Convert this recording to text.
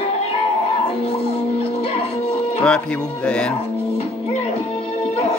Alright, people, the end.